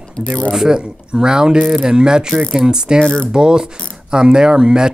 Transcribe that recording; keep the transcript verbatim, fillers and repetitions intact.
They will Rounded. fit rounded and metric and standard both. Um, they are metric.